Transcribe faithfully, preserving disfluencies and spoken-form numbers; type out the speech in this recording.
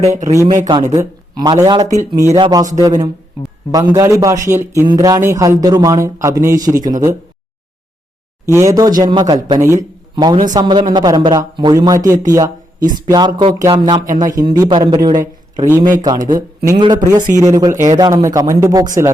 റീമേക്കാണിത്. മലയാളത്തിൽ മീര വാസുദേവനും ബംഗാളി ഭാഷയിൽ ഇന്ദ്രാണി ഹൽദറുമാണ് അഭിനയിച്ചിരിക്കുന്നത്. ഏതോ ജന്മ കൽപ്പനയിൽ. മൗനം സമ്മതം എന്ന പരമ്പര മൊഴിമാറ്റിയെത്തിയ is Pyaar കോ ക്യാ നാം എന്ന ഹിന്ദി പരമ്പരയുടെ റീമേക്കാണിത്. നിങ്ങളുടെ പ്രിയ സീരിയലുകൾ ഏതാണെന്ന് കമന്റ് ബോക്സിൽ.